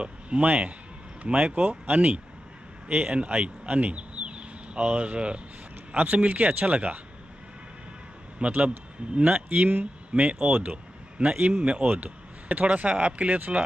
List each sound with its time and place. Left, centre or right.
0.0 s a sound: right
1.2 s speech: right
8.4 s a man's voice: right
10.1 s speech: right